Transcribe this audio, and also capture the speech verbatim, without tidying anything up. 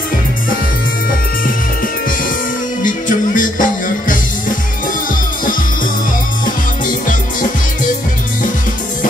नी चंबे दियां कलियां।